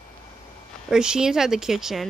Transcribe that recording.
Or is she inside the kitchen?